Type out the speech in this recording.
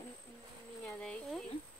Niña Daisy.